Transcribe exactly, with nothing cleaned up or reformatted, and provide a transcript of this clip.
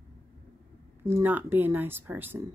not be a nice person.